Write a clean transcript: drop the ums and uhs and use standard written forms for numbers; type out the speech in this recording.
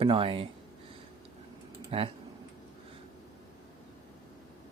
ไปหน่อย นะ